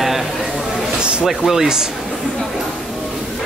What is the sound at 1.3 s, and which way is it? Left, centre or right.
Speech, centre.